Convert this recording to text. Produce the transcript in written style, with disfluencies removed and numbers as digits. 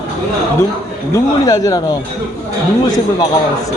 눈물이 나질 않아. 눈물샘을 막아버렸어.